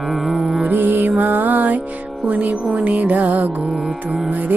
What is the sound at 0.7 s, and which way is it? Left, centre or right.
Music, right.